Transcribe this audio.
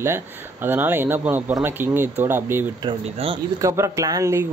இல்லை. அதனால் என்ன பண்ண போகிறோன்னா கிங் இதோட அப்படியே விட்டுற வேண்டியதான். இதுக்கப்புறம் கிளான் லீக்.